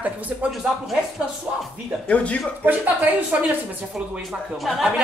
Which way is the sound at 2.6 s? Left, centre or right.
Right.